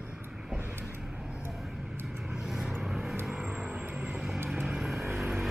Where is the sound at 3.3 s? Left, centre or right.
Right.